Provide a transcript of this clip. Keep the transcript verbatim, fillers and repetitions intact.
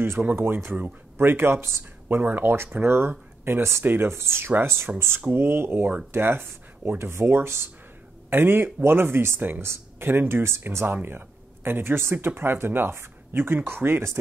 When we're going through breakups, when we're an entrepreneur in a state of stress from school or death or divorce. Any one of these things can induce insomnia. And if you're sleep deprived enough, you can create a state